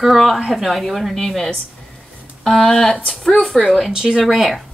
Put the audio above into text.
Girl, I have no idea what her name is. It's Frou Frou, and she's a rare.